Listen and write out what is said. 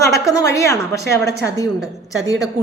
നടക്കുന്ന വഴിയാണ്, പക്ഷേ അവിടെ ചതിയുണ്ട്. ചതിയുടെ.